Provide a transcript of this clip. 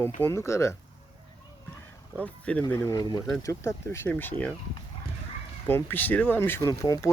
Pomponlu kara. Aferin benim oğluma. Sen çok tatlı bir şeymişsin ya. Pompişleri varmış bunun. Pompon.